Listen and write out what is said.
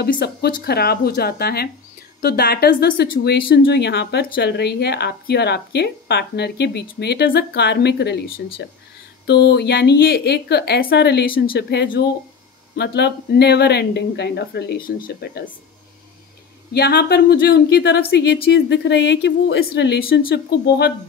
कभी सब कुछ खराब हो जाता है। तो that is the situation जो यहाँ पर चल रही है आपकी और आपके पार्टनर के बीच में। It is a karmic relationship. तो यानी ये एक ऐसा रिलेशनशिप है जो मतलब never ending kind of relationship it is. यहाँ पर मुझे उनकी तरफ से ये चीज़ दिख रही है कि वो इस रिलेशनशिप को बहुत